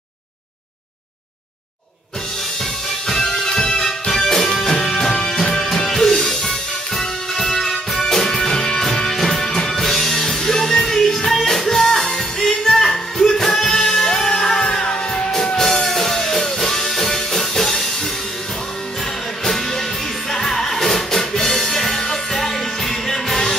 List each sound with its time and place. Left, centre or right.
3.1 s music: centre
4.1 s music: centre
19.4 s music: centre